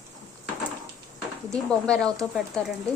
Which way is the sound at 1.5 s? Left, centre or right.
Centre.